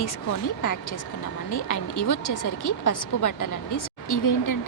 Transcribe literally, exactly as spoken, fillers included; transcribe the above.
తీసుకొని ప్యాక్ చేసుకున్నామండి. అండ్ ఇవి వచ్చేసరికి పసుపు బట్టలండి. ఇవేంటంటే.